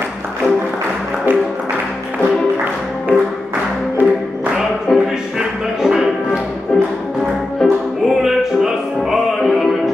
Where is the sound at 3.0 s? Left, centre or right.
Right.